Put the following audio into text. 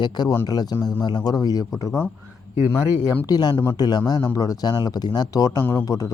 Acre 1.5 லட்சம் இது மாதிரிலாம் கூட வீடியோ போட்டிருக்கோம். இது மாதிரி எம்டி லேண்டு மட்டும் இல்லாமல் நம்மளோட சேனலில் பார்த்திங்கன்னா தோட்டங்களும் போட்டுட்டு.